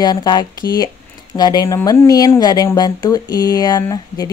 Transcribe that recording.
Jalan kaki, nggak ada yang nemenin, nggak ada yang bantuin. Jadi.